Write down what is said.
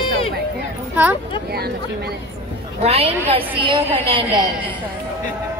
Huh? Yeah, in a few minutes. Ryan Garcia Hernandez.